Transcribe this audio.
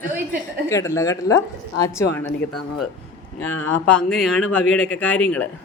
കേട്ടല്ലോ കേട്ടല്ലോ, അച്ചുവാണ് എനിക്ക് തന്നത്. അപ്പം അങ്ങനെയാണ് ഭവിയുടെയൊക്കെ കാര്യങ്ങൾ.